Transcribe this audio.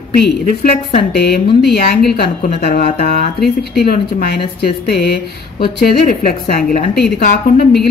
P. Reflex అంటే ముందు angle కనుక్కున్న తర్వాత 360లో నుంచి మైనస్ చేస్తే వచ్చేది రిఫ్లెక్స్ యాంగిల్. అంటే ఇది కాకుండా మిగిలిన.